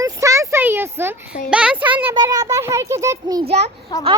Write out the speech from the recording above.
Sen sayıyorsun. Sayıyorum. Ben seninle beraber hareket etmeyeceğim. Tamam.